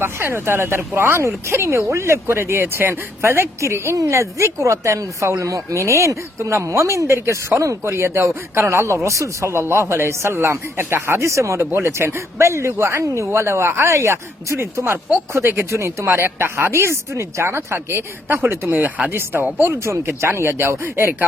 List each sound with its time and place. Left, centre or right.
0.0 s a woman's voice: right
11.6 s a woman's voice: right
13.9 s a woman's voice: right
19.7 s a woman's voice: right